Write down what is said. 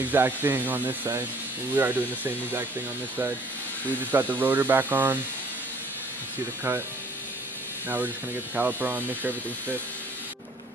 Exact thing on this side. We are doing the same exact thing on this side. So we just got the rotor back on. You see the cut. Now we're just gonna get the caliper on, make sure everything fits.